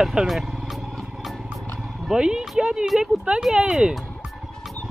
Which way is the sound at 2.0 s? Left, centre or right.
Centre.